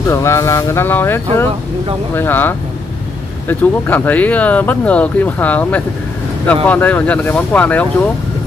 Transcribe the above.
Tưởng là người ta lo hết chứ. Vậy hả? Thế chú có cảm thấy bất ngờ khi mà hôm nay gặp con đây và nhận được cái món quà này không chú?